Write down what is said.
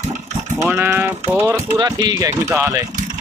ہݨ بور پورا تھی ڳیا، ہک مثال ہے۔